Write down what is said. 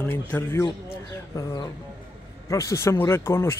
Intervju. Prosto sam mu rekao ono što